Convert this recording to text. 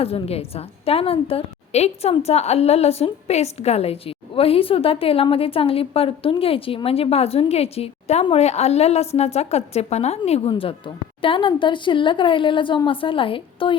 भाजून घ्यायचा. त्यानंतर 1 चमचा आलं लसूण पेस्ट घालायची व ही सुद्धा तेलामध्ये चांगली परतून घ्यायची, म्हणजे भाजून घ्यायची. त्यामुळे आलं लसणाचा कच्चेपणा निघून जातो. त्यानंतर शिल्लक राहिलेला जो मसाला आहे तो.